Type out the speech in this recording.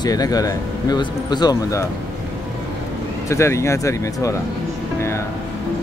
写那个嘞，没有，不是我们的，在这里，应该这里没错了，哎呀。